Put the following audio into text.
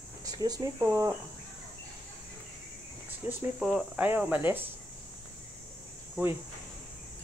Excuse me po. Excuse me po. Ayaw umalis? Uy.